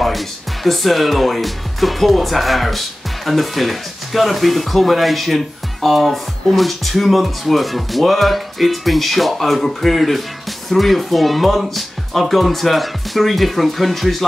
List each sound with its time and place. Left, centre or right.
0.7 s speech: centre